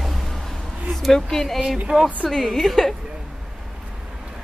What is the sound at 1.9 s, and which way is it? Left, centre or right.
Speech, right.